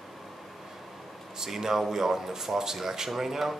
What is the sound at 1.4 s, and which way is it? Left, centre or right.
Speech, centre.